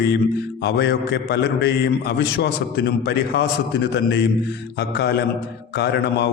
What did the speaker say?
അവയൊക്കെ പലരുടെയും അവിശ്വാസത്തിനും പരിഹാസത്തിനു തന്നെയും അക്കാലം കാരണമാവുകയും.